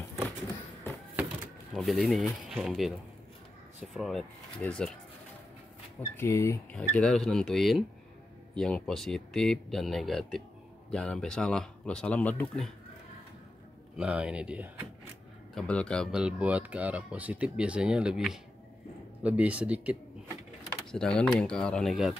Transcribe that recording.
Mobil ini mobil Chevrolet Blazer. Oke, kita harus nentuin yang positif dan negatif. Jangan sampai salah. Kalau salah meleduk nih. Nah, ini dia. Kabel-kabel buat ke arah positif biasanya lebih sedikit, sedangkan yang ke arah negatif.